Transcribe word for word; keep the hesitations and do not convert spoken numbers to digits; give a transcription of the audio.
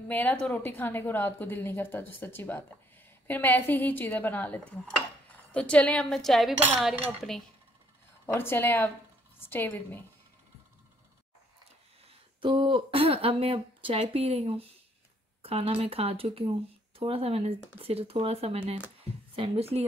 मेरा तो रोटी खाने को रात को दिल नहीं करता, जो सच्ची बात है। फिर मैं ऐसी ही चीज़ें बना लेती हूँ। तो चलें, अब मैं चाय भी बना रही हूँ अपनी, और चलें आप stay with me. तो अब मैं अब चाय पी रही हूँ, खाना मैं खा चुकी हूँ। थोड़ा सा मैंने सिर्फ थोड़ा सा मैंने सैंडविच लिया।